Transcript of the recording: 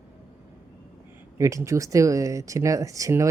వీటిని చూస్తే చిన్న చిన్న.